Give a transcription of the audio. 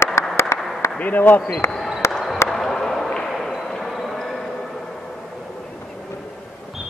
Bine, Oafi!